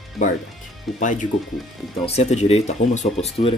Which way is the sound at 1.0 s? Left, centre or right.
Left.